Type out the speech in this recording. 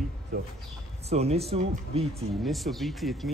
So Nisu Biti, it means.